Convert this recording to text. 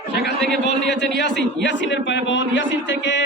সেখান থেকে বল নিয়েছেন ইয়াসিন, ইয়াসিনের পায়ে বল, ইয়াসিন থেকে।